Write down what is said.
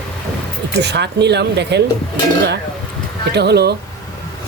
একটু শাক নিলাম, দেখেন বন্ধুরা, এটা হলো।